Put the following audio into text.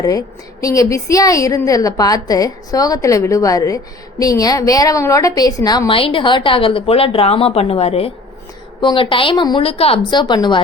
நீங்கள் பிஸியாக இருந்ததை பார்த்து சோகத்தில் விழுவார். நீங்கள் வேறவங்களோட பேசினா மைண்டு ஹர்ட் ஆகிறது போல் ட்ராமா பண்ணுவார். உங்கள் டைமை முழுக்க அப்சர்வ் பண்ணுவார்.